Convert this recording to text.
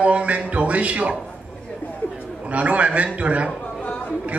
One mentor wey sure. Una know my mentor now.